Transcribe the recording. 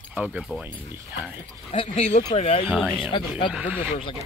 Oh, good boy, Indy. Hi. He looked right at you. Hi, Andy. Had the burger for a second.